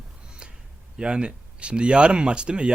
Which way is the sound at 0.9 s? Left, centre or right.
Centre.